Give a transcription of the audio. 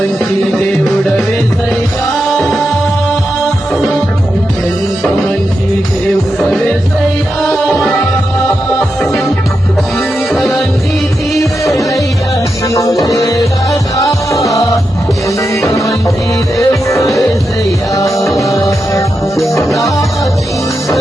మంచి దేవుడవేసయ్యా, ఎంత మంచి దేవుడవేసయ్యా. చింతలన్నీ తీరేనయ్యా నిన్ను చేరగా, ఎంత మంచి దేవుడవేసయ్యా. నా.